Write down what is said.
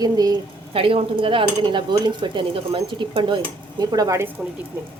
ఇది తడిగా ఉంటుంది కదా, అందుకని ఇలా బోర్లించి పెట్టాను. ఇది ఒక మంచి టిప్ అండి, మీరు కూడా వాడేసుకోండి టిప్ని.